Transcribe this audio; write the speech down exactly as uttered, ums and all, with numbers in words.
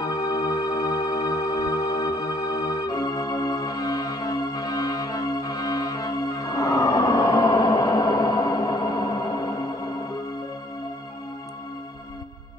(no speech)